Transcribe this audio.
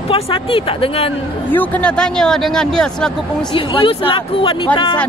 Puas hati tak dengan You kena tanya dengan dia selaku pengerusi You selaku wanita. Warisan.